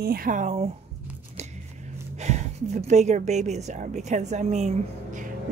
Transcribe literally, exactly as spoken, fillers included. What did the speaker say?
How the bigger babies are, because I mean,